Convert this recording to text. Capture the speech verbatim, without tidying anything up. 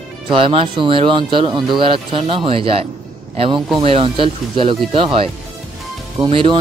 ছয় মাস সুমেরু অঞ্চল অন্ধকারাচ্ছন্ন হয়ে যায় এবং কুমেরু অঞ্চল সূর্যালোকিত হয়। কুমেরু।